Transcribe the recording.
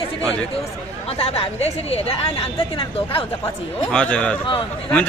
हजुर। अन्त अब हामीले यसरी हेरेर आएन, अन्त तिनीहरू धोका हुन्छ पछि हो। हजुर हजुर, हुन्छ।